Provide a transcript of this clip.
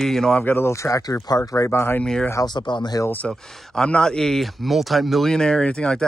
You know, I've got a little tractor parked right behind me here, a house up on the hill. So I'm not a multi-millionaire or anything like that.